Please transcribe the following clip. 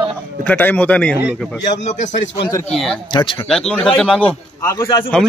इतना टाइम होता नहीं हम लोग के पास। ये हम लोग के सर स्पॉन्सर किए हैं। अच्छा, सर से मांगो। हम।